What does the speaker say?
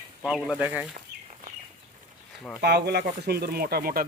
পাগুলা দেখাই। পাগুলা কত সুন্দর মোটা মোটা।